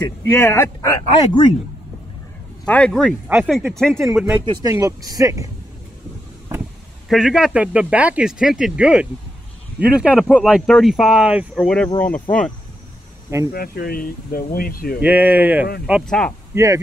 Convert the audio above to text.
Yeah, I agree. I agree. I think the tinting would make this thing look sick. Because you got the back is tinted good. You just got to put like 35 or whatever on the front. And especially the windshield. Yeah. Up top. Yeah.